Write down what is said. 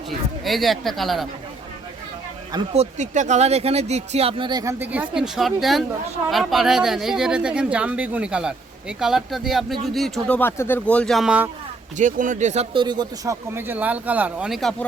এই যে একটা কালার আপু, আমি প্রত্যেকটা কালার এখানে দিচ্ছি, আপনারা এখান থেকে স্ক্রিনশট দেন আর পাঠিয়ে দেন। এই যে এটা দেখেন জামবেগুনি কালার, এই কালারটা দিয়ে আপনি যদি ছোট বাচ্চাদের গোল জামা যে কোনো ড্রেস আপ তৈরি করতে সক্ষম। এই যে লাল কালার, অনেক আপুরা।